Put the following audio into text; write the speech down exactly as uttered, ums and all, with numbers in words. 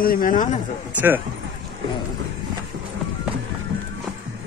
मैंने ना। अच्छा।